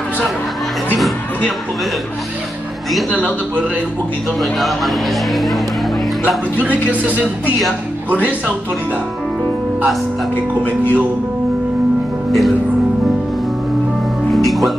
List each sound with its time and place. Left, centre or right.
3.1 s speech: left
4.4 s speech: centre
6.9 s speech: right
10.3 s speech: left
12.3 s speech: centre
14.3 s music: centre